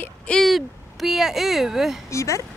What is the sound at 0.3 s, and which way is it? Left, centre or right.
Speech, centre.